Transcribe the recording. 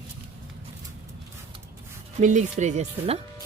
మిల్లీకి spray చేస్తున్నా.